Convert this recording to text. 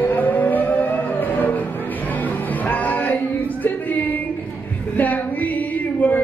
I used to think that we were.